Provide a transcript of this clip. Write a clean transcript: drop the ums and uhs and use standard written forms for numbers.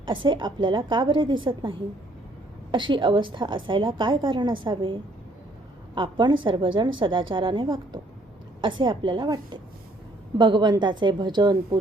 असे आपल्याला का बरे दिसत नाही? अशी अवस्था असायला काय कारण असावे? आपण सर्वजण सदाचाराने वागतो असे आपल्याला वाटते. भगवंताचे भजन.